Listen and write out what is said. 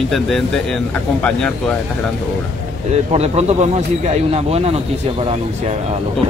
Intendente en acompañar todas estas grandes obras. Por de pronto podemos decir que hay una buena noticia para anunciar a los.